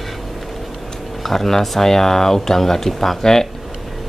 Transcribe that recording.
Karena saya udah nggak dipakai.